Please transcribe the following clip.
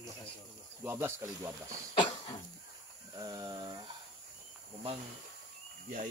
12 kali 12. Memang biaya.